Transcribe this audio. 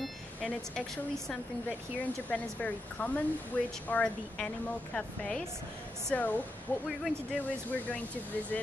And it's actually something that here in Japan is very common, which are the animal cafes. So what we're going to do is we're going to visit.